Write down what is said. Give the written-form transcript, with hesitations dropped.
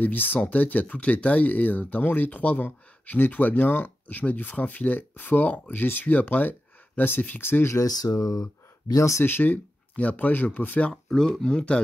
Les vis sans tête, il y a toutes les tailles et notamment les 320. Je nettoie bien, je mets du frein filet fort, j'essuie après. Là, c'est fixé, je laisse bien sécher et après, je peux faire le montage.